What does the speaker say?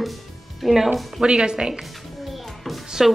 You know? What do you guys think? Yeah. So